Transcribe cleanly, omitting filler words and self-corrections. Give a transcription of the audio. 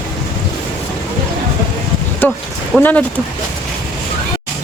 To, una na dito.